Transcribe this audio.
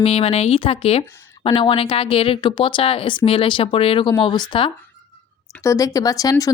মানে থাকে, মানে অনেক আগের একটু পচা স্মেল এসে পড়ে এরকম অবস্থা। তো দেখতে পাচ্ছেন।